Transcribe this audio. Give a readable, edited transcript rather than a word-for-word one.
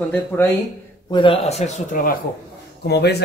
Esconder por ahí pueda hacer su trabajo. Como ves,